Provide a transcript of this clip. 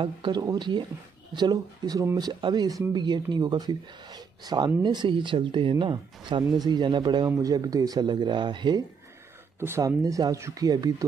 कर। और ये चलो इस रूम में से, अभी इसमें भी गेट नहीं होगा, फिर सामने से ही चलते हैं ना, सामने से ही जाना पड़ेगा मुझे अभी तो ऐसा लग रहा है। तो सामने से आ चुकी है अभी तो।